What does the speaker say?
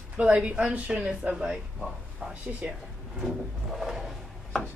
But like the unsureness of like, 好，谢谢。谢谢。